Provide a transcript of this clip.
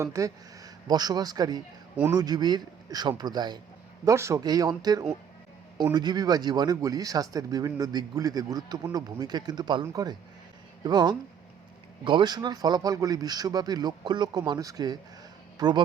অন্ত্রে বসবাসকারী অণুজীবীর সম্প্রদায়। দর্শক, এই অন্ত্রের অণুজীবী বা জীবাণুগুলি স্বাস্থ্যের বিভিন্ন দিকগুলিতে গুরুত্বপূর্ণ ভূমিকা কিন্তু পালন করে এবং গবেষণার ফলাফলগুলি বিশ্বব্যাপী লক্ষ লক্ষ মানুষকে প্রভাবিত।